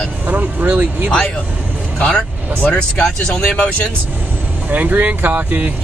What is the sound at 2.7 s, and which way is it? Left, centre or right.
Speech, centre.